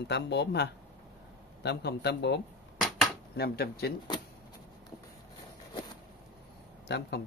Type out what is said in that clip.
84 ha, 8084 590 80.